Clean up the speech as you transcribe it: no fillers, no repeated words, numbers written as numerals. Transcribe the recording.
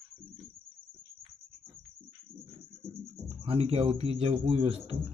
हानि क्या होती है? जब कोई वस्तु।